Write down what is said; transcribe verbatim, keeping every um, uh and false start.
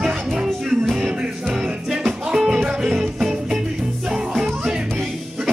What you hear is not a dead. I'm a rapping funky beats. Can't be.